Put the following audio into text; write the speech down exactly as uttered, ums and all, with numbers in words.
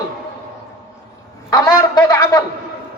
আমার বদ আমল।